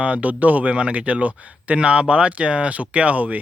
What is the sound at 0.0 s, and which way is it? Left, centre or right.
Speech, right.